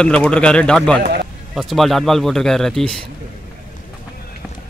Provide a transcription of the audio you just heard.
போட்டிருக்காரு dot ball. First ball dot ball போட்டிருக்காரு ரதீஷ்.